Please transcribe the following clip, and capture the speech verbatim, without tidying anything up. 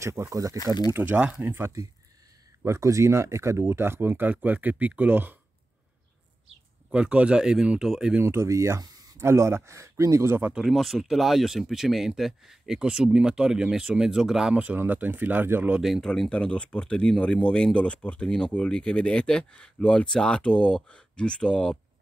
C'è qualcosa che è caduto già, infatti qualcosina è caduta, con qualche piccolo qualcosa è venuto, è venuto via. Allora, quindi cosa ho fatto? Ho rimosso il telaio semplicemente e col sublimatore gli ho messo mezzo grammo, sono andato a infilarglielo dentro all'interno dello sportellino, rimuovendo lo sportellino, quello lì che vedete, l'ho alzato giusto.